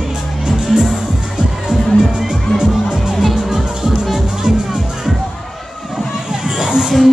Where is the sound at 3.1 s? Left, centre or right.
Centre.